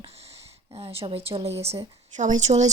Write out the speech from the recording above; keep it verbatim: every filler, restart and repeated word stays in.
সবাই চলে গেছে। সবাই চলে।